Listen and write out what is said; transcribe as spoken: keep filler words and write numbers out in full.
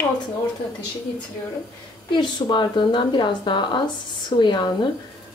Altını orta ateşe getiriyorum. Bir su bardağından biraz daha az sıvı yağını